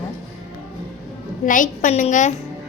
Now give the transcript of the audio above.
Like பண்ணுங்கள்.